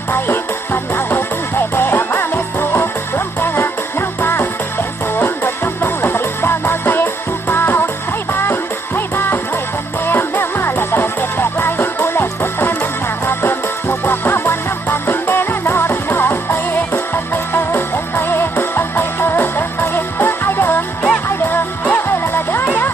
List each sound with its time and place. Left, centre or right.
0.1 s music: left